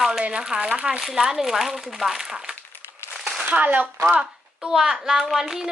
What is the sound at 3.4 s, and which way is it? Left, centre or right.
Speech, right.